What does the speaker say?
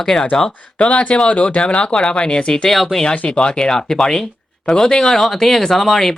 ခဲ့တာကြောင့်တောသားချင်းပေါက်တို့ဒန်ဖလားကွာတာဖိုင်နယ်ဆီတက်ရောက်ခွင့်ရရှိသွားခဲ့တာဖြစ်ပါတယ်။ပဲခူးသင်းကတော့အသင်းရဲ့ကစားသမားတွေ